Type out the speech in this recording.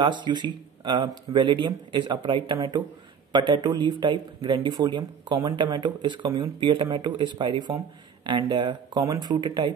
Class you see, Validium is upright tomato, potato leaf type grandifolium, common tomato is commune, pear tomato is pyriform, and common fruited type.